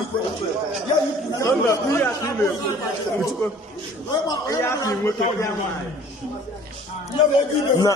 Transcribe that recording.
Ihe aka ị na-ekwu. Ihe aka nwoke. Na.